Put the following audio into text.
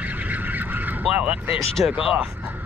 Wow, that fish took off.